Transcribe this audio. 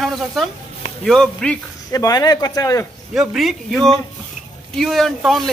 देखाउन सक्छौँ। यो ब्रिक ए भएन, यो कच्चा हो। यो ब्रिक यो टिओएन टनले।